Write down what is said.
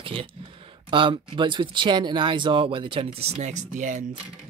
Here. But it's with Chen and Izor, where they turn into snakes at the end.